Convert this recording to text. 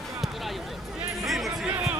Забирай його.